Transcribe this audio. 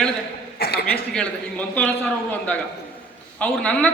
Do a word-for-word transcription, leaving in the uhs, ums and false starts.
ಹೇಳಿದೆ, ಆ ಮೇಸ್ತ್ರಿಗೆ ಹೇಳಿದೆ, ಹಿಂಗೆ ಒಂತೋರ ಸರ್ ಅವರು ಅಂದಾಗ ಅವ್ರು ನನ್ನ.